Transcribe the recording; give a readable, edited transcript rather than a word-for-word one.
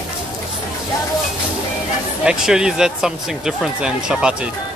Actually, that's something different than chapati.